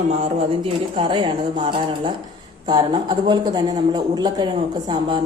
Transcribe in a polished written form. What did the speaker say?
മാറും. അതിന്റെ ഒരു കറയാണത് മാറാനുള്ള കാരണം. അതുപോലെ തന്നെ നമ്മൾ ഉരുളക്കിഴങ്ങൊക്കെ സാമ്പാറിന്.